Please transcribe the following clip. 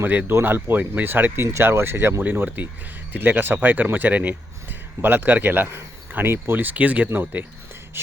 मध्ये दोन अल्पवयीन म्हणजे 3.5-4 वर्षाच्या मुलींवरती तिथल्या एका सफाई कर्मचाऱ्याने बलात्कार केला आणि पोलीस केस घेत नव्हते.